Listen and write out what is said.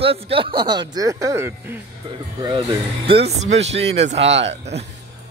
Let's go, dude. Brother. This machine is hot.